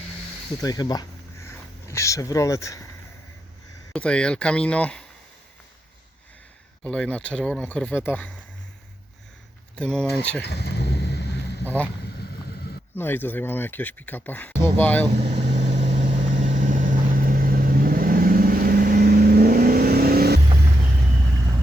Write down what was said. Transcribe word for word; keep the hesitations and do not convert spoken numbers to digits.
Tutaj chyba jakiś Chevrolet. Tutaj El Camino. Kolejna czerwona korweta w tym momencie. O. No i tutaj mamy jakiegoś pick-upa. Mobile.